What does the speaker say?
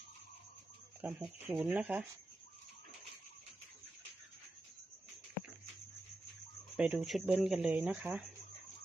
กับ60นะคะ ไปดูชุดเบิ้ลกันเลยนะคะ